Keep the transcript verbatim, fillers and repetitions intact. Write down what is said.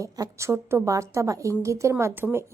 এক ছোট্ট বার্তা বা ইঙ্গিতের মাধ্যমে।